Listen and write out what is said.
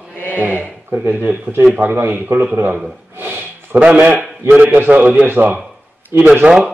네. 그러니까 이제 부처님 방광이 이제 걸로 들어간 거예요. 그 다음에 여래께서 어디에서? 입에서.